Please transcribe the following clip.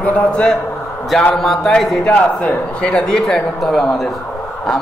কথা হচ্ছে যার মাথায় যেটা আছে সেটা দিয়ে ট্রাই করতে হবে আমাদের।